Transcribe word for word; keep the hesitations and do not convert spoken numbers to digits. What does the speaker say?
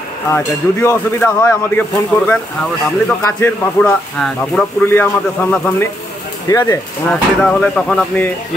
আচ্ছা, যদিও অসুবিধা হয় আমাদেরকে ফোন করবেন। আপনি তো কাছের বাঁকুড়া, হ্যাঁ, বাঁকুড়া পুরুলিয়া আমাদের সামনাসামনি, ঠিক আছে? কোনো অসুবিধা হলে তখন আপনি।